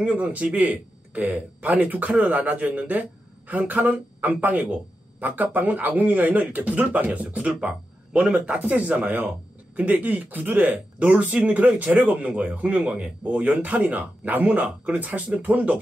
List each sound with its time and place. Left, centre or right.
0.0 s speech: centre